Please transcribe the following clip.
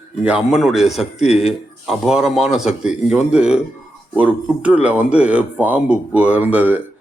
இங்கே அம்மனுடைய சக்தி அபாரமான சக்தி. இங்கே வந்து ஒரு புற்றுல வந்து பாம்பு இருந்தது.